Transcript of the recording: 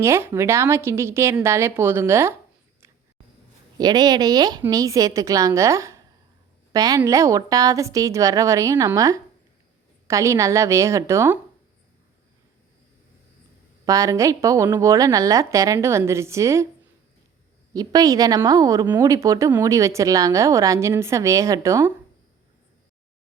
நீங்கள் விடாமல் கிண்டிக்கிட்டே இருந்தாலே போதுங்க. இடையிடையே நெய் சேர்த்துக்கலாங்க. பேனில் ஒட்டாத ஸ்டேஜ் வர்ற வரையும் நம்ம களி நல்லா வேகட்டும். பாருங்கள், இப்போ ஒன்று போல் நல்லா திரண்டு வந்துருச்சு. இப்போ இதை நம்ம ஒரு மூடி போட்டு மூடி வச்சிடலாங்க. ஒரு 5 நிமிஷம் வேகட்டும்.